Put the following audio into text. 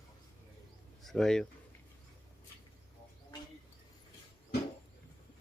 สวยอยู่